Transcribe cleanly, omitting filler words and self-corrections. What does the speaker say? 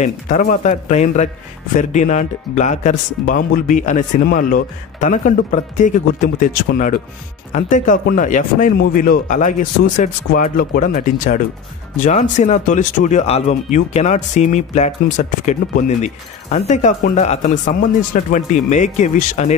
తర్వాత train wreck, Ferdinand, blockers, Bumblebee అనే సినిమాల్లో తనకంటూ ప్రత్యేక గుర్తింపు తెచ్చుకున్నాడు. అంతేకాకుండా F9 మూవీలో అలాగే సూసైడ్ స్క్వాడ్లో కూడా నటించాడు. జాన్ సీనా తొలి studio album you cannot see me platinum సర్టిఫికేట్ను పొందింది. అంతేకాకుండా అతనికి సంబంధించినటువంటి make a wish అనే